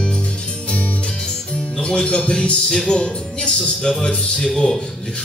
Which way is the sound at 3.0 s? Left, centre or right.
Left.